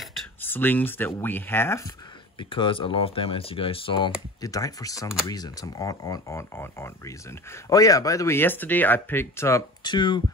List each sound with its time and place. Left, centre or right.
0.0 s speech: centre